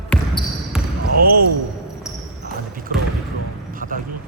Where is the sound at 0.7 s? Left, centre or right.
Centre.